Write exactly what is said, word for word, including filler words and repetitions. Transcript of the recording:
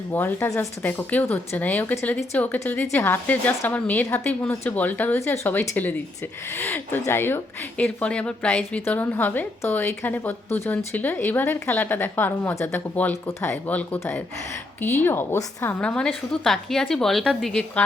বলটা জাস্ট দেখো, কেউ ধরছে না, এ ওকে ঠেলে দিচ্ছে, ওকে ঠেলে দিচ্ছে, হাতে জাস্ট আমার মেয়ের হাতেই মনে হচ্ছে বলটা রয়েছে আর সবাই ঠেলে দিচ্ছে। তো যাই হোক, এরপরে আবার প্রাইজ বিতরণ হবে। তো এখানে দুজন ছিল। এবারের খেলাটা দেখো আরও মজার, দেখো বল কোথায়, বল কোথায়, কী অবস্থা, আমরা মানে শুধু তাকিয়ে আছি বলটার দিকে।